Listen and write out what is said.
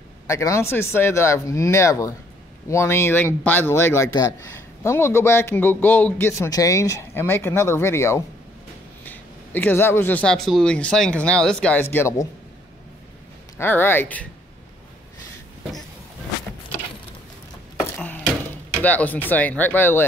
I can honestly say that I've never won anything by the leg like that. But I'm going to go back and go get some change and make another video. Because that was just absolutely insane, because now this guy is gettable. All right. That was insane. Right by the leg.